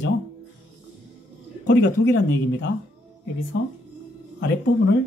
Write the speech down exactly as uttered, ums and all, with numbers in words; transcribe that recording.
고리가 두 개란 얘기입니다. 여기서 아랫부분을.